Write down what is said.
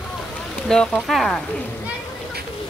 Loko ka.